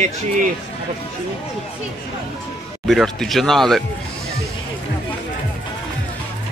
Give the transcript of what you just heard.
Birra artigianale.